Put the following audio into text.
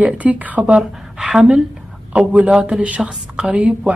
يأتيك خبر حمل أو ولادة لشخص قريب.